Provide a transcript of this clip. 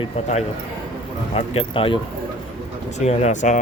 Pa tayo. Market tayo. Kasi nga nasa